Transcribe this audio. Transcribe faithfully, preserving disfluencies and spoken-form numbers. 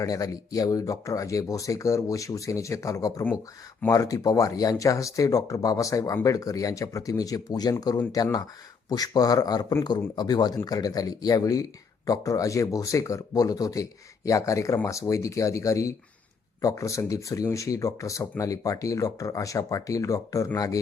करण्यात आली. यावेळी डॉक्टर अजय भोसेकर व शिवसेनेचे तालुका प्रमुख मारुती पवार यांच्या हस्ते डॉक्टर बाबासाहेब आंबेडकर यांच्या प्रतिमेचे पूजन करून त्यांना पुष्पहार अर्पण करून अभिवादन करण्यात आले. यावेळी डॉक्टर अजय भोसेकर बोलत होते. या कार्यक्रमास वैद्यकीय अधिकारी doctor Sandeep Suryavanshi, doctor Swapnali Patil, doctor Asha Patil, doctor Nagesh.